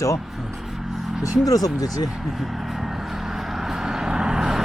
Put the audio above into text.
힘들어서 문제지.